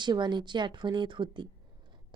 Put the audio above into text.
शिवानीची आठवण येत होती.